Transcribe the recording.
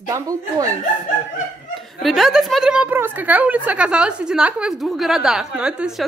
Double points. Ребята, смотрим вопрос. Какая улица оказалась одинаковой в двух городах? Но это сейчас.